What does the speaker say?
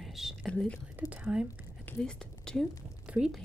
A little at a time, at least 2-3 days.